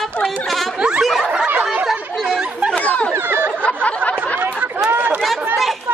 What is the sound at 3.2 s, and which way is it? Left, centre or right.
Chatter, right.